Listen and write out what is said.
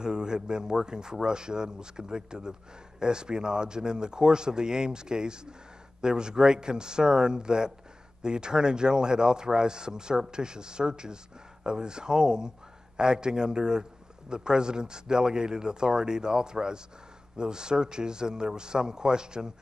Who had been working for Russia and was convicted of espionage. And in the course of the Ames case, there was great concern that the Attorney General had authorized some surreptitious searches of his home, acting under the president's delegated authority to authorize those searches, and there was some question.